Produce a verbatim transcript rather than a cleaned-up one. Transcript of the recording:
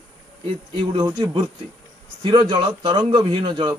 ଏଗୁଡ଼ିକ ହେଉଛି ବୃତ୍ତି। ସ୍ଥିର ଜଳ, ତରଙ୍ଗ ବିହୀନ ଜଳ।